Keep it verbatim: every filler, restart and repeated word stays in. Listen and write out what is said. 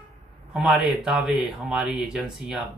हमारे दावे, हमारी एजेंसियां।